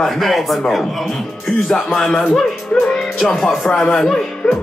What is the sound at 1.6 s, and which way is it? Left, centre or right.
Speech, centre.